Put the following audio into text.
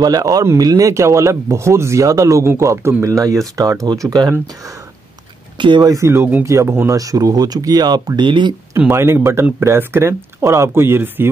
वाला है। और मिलने क्या वाला है, बहुत ज़्यादा लोगों को अब तो मिलना ये स्टार्ट हो चुका है। KYC लोगों की अब होना शुरू हो चुकी है। आप daily mining button press करें और आपको ये रिसीव।